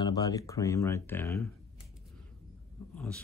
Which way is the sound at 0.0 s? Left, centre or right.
Centre.